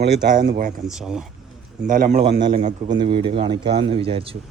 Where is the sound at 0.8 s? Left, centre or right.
Centre.